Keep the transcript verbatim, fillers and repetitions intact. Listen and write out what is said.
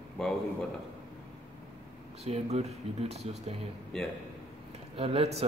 But I wasn't bothered. So you're good. You're good to still stay here. Yeah. Uh, let's.